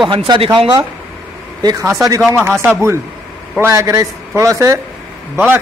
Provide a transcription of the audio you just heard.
हंसा दिखाऊंगा, एक हांसा दिखाऊंगा, हांसा बुल, थोड़ा एग्रेस, थोड़ा से बड़ा।